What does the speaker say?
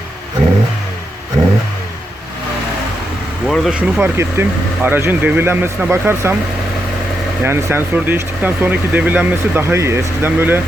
Bu arada şunu fark ettim. Aracın devirlenmesine bakarsam, yani sensör değiştikten sonraki devirlenmesi daha iyi. Eskiden böyle.